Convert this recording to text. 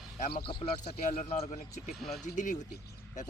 या मका प्लॉटसाठी अलोर्ना ऑर्गॅनिकची टेक्नॉलॉजी दिली होती. त्याचा.